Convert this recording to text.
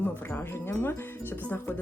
Враженнями, щоб знаходити.